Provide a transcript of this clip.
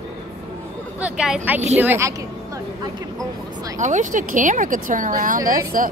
Look, guys, I can do it. I can look. I can almost like. I wish the camera could turn around. That's up.